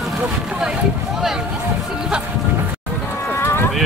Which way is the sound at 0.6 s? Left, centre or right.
Centre.